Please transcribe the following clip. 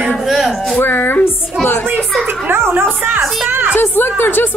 Worms. Look. No, no, stop, stop. Just look, they're just